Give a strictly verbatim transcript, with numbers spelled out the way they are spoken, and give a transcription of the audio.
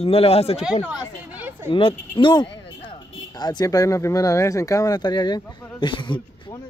No le vas a hacer chupón. Bueno, así dice. No, no. Ah, siempre hay una primera vez en cámara, estaría bien. No, pero esos son chupones.